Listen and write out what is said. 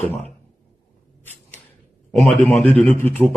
Très mal. On m'a demandé de ne plus trop